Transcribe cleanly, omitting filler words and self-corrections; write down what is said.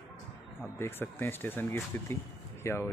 आप देख सकते हैं स्टेशन की स्थिति क्या हो।